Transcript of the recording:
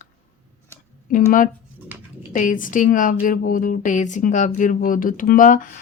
ನಿಮ್ಮ ಟೇಸ್ಟಿಂಗ್ ಆಗಿರ್ಬೋದು, ಟೇಸಿಂಗ್ ಆಗಿರ್ಬೋದು, ತುಂಬ.